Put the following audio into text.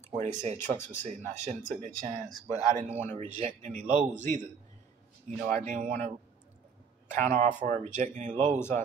Where they said trucks were sitting. I shouldn't have took that chance, but I didn't want to reject any loads either. You know, I didn't want to counter offer or reject any loads, so I